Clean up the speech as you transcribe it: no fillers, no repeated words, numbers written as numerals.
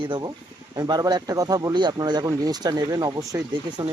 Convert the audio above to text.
দেবো। আমি বারবার একটা কথা বলি, আপনারা যখন জিনিসটা নেবেন অবশ্যই দেখে শুনে।